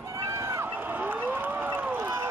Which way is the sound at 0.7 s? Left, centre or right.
Right.